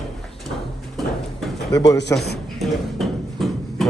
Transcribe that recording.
Дай Боже щастя.